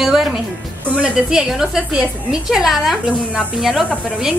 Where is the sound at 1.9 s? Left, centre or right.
Centre.